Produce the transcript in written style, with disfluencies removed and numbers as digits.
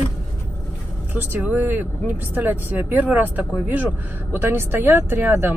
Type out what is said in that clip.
Слушайте, вы не представляете себе, первый раз такое вижу. Вот они стоят рядом.